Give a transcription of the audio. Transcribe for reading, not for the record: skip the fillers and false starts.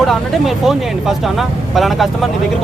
కూడా అన్నట్టే మీరు ఫోన్ చేయండి ఫస్ట్, అన్న పలానా కస్టమర్ నీ దగ్గర.